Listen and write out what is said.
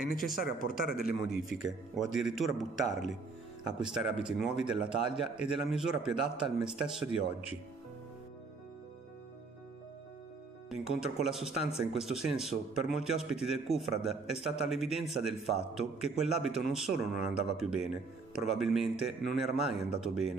È necessario apportare delle modifiche o addirittura buttarli, acquistare abiti nuovi della taglia e della misura più adatta al me stesso di oggi. L'incontro con la sostanza in questo senso per molti ospiti del Cufrad è stata l'evidenza del fatto che quell'abito non solo non andava più bene, probabilmente non era mai andato bene.